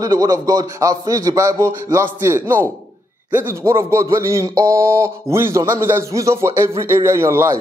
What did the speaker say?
The word of God. I finished the Bible last year. No. Let the word of God dwell in all wisdom. That means there's wisdom for every area in your life.